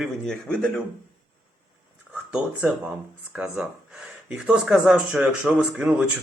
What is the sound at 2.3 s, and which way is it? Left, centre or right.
Speech, centre.